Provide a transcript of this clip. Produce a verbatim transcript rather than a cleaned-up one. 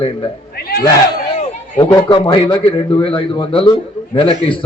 లే. ఒక్కొక్క మహిళకి రెండు వేల ఐదు వందలు నెలకి ఇస్తాం.